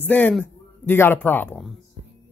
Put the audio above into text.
Then you got a problem.